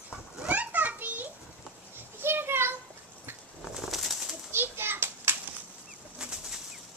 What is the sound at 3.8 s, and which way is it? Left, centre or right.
Bird, centre.